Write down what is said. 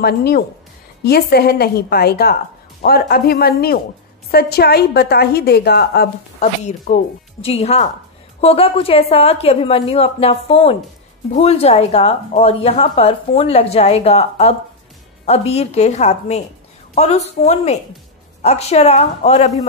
अभिमन्यु ये सह नहीं पाएगा और अभिमन्यु सच्चाई बता ही देगा अब अबीर को। जी हाँ, होगा कुछ ऐसा कि अभिमन्यु अपना फोन भूल जाएगा और यहाँ पर फोन लग जाएगा अब अबीर के हाथ में और उस फोन में अक्षरा और अभिमन्यु।